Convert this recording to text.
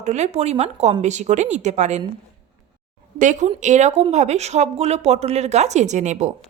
পটলের পরিমাণ কম বেশি করে নিতে পারেন। দেখুন, এরকমভাবে সবগুলো পটলের গাছ এঁচে নেব।